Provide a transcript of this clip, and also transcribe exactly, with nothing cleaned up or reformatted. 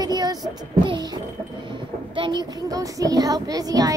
Videos today, then you can go see how busy I